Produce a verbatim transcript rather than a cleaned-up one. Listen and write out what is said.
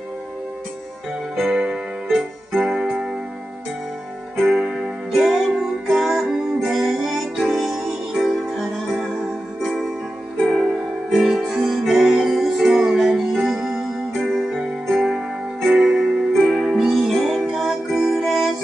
玄関デッキから見つめる空に見え隠れ。